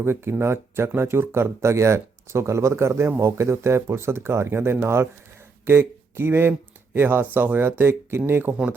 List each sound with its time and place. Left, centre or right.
0.0 s speech: right